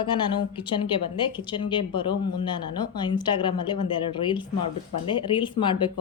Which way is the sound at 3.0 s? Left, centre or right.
Centre.